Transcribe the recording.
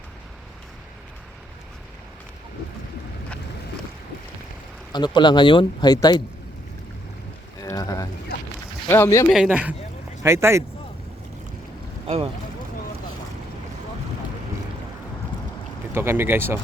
Ano pala ngayon? High tide. Ayan. Ay, maya maya na. High tide. Awa. Ito kami, guys, oh.